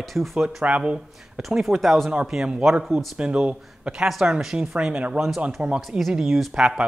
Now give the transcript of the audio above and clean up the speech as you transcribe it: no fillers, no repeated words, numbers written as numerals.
2 foot travel, a 24,000 RPM water-cooled spindle, a cast iron machine frame, and it runs on Tormach's easy-to-use PathPilot